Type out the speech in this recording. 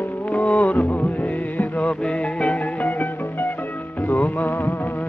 হয়ে রবে। তোমার।